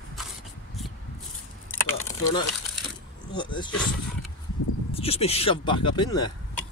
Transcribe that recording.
But for an, look, it's just been shoved back up in there.